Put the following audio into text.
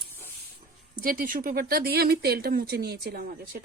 যে টিস্যু পেপারটা দিয়ে আমি তেলটা মুছে নিয়েছিলাম আগে, সেটা।